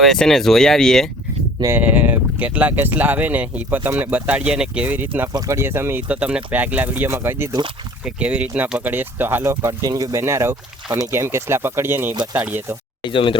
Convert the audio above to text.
હવે છે ને જોઈ આવીએ ને કેટલા કેસલા આવે ને એ પણ તમને બતાડીએ ને કેવી રીતના પકડીએ છે અમે, એ તો તમને આગલા વિડીયોમાં કહી દીધું કે કેવી રીતના પકડીએ. તો હાલો, કન્ટિન્યુ બન્યા રહો, અમે કેમ કેસલા પકડીએ ને એ બતાડીએ. તો જો મિત્રો.